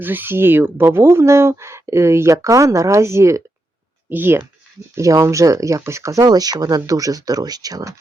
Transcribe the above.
З усією бавовною, яка наразі є. Я вам вже якось казала, що вона дуже здорожчала.